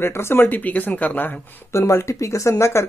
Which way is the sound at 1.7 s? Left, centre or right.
Left.